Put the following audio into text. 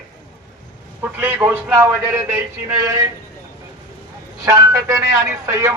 कुठली घोषणा वगैरे द्यायची नाही आहे. शांततेने आणि संयम.